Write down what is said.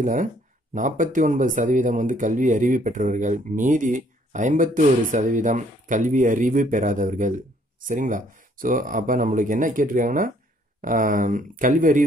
இதில் 49% வந்து கல்வி அறிவு பெற்றவர்கள், மீதி 51% கல்வி அறிவு பெறாதவர்கள். சரிங்களா? ஸோ அப்போ நம்மளுக்கு என்ன கேட்டிருக்காங்கன்னா, கல்வி அறிவு.